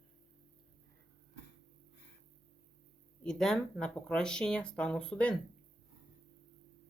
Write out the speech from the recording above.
Ідемо на покращення стану судин.